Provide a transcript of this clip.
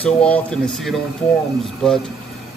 So often and see it on forums, but